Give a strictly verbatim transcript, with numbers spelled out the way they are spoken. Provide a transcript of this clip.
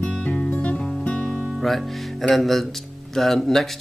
Right? And then the, the next